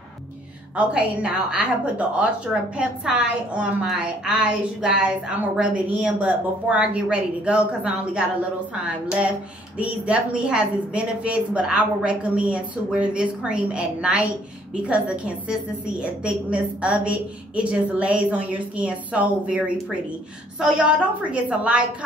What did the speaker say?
Okay, now I have put the Ultrapeptide on my eyes, you guys. I'm gonna rub it in, but before I get ready to go, because I only got a little time left, these definitely has its benefits, but I would recommend to wear this cream at night because the consistency and thickness of it, it just lays on your skin so very pretty. So y'all, don't forget to like,